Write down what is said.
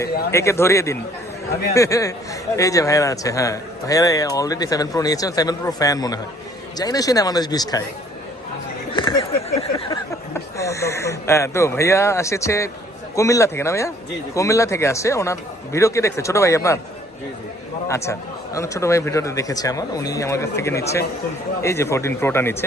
একে ধরিয়ে দিন। এই যে ভাইরা আছে, হ্যাঁ ভাইয়ারা অলরেডি 7 প্রো নিয়েছেন, 7 প্রো ফ্যান মনে হয়, যাই না শুনে মানুষ বিষ খায়। হ্যাঁ, তো ভাইয়া এসেছে কুমিল্লা থেকে না ভাইয়া? কুমিল্লা থেকে আসে। ওনার ভিডিও কে দেখছে? ছোট ভাই আপনার? আচ্ছা, আমার ছোট ভাই ভিডিওটা দেখেছে আমার, উনি আমার কাছ থেকে নিচ্ছে। এই যে 14 প্রোটা নিচ্ছে।